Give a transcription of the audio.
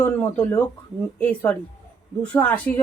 জন মতো লোক, এই সরি 280।